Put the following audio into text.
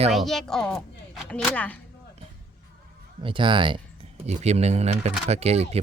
ไว้แยกออก อันนี้ล่ะ ไม่ใช่ อีกพิมพ์หนึ่งนั้นเป็นพระเก๊อีกพิมพ์